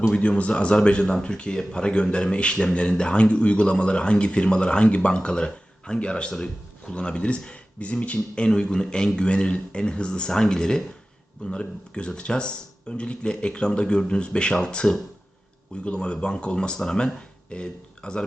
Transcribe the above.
Bu videomuzda Azerbaycan'dan Türkiye'ye para gönderme işlemlerinde hangi uygulamaları, hangi firmaları, hangi bankaları, hangi araçları kullanabiliriz? Bizim için en uygunu, en güvenilir, en hızlısı hangileri? Bunları göz atacağız. Öncelikle ekranda gördüğünüz 5-6 uygulama ve banka olmasına rağmen.